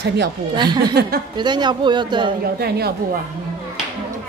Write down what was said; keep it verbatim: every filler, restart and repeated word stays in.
穿尿布，有带尿布又对，有带尿布啊。